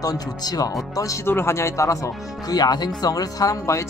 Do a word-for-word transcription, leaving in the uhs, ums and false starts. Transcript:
어떤 조치와 어떤 시도를 하냐에 따라서 그 야생성을 사람과의